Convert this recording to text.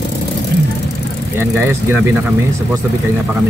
Ayan guys, ginabi na kami. Supposed to be kanina pa kami.